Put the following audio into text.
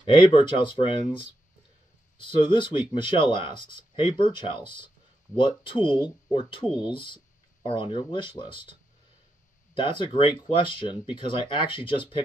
Hey Birchhouse friends. So this week Michelle asks, hey Birchhouse, what tool or tools are on your wish list? That's a great question because I actually just picked